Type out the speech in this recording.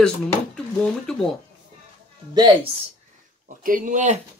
Muito bom, muito bom. 10. Ok? Não é.